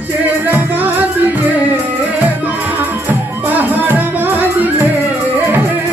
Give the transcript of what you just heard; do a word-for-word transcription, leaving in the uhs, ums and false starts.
शेरवालिए माँ पहाड़ वालिए।